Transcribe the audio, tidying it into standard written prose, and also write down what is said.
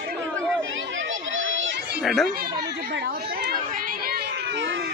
Madam.